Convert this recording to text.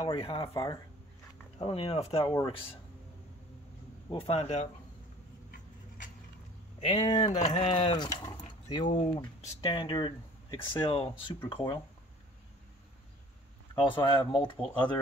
Gallery Hyfire. I don't even know if that works. We'll find out. And I have the old standard Excel Super Coil. I also have multiple other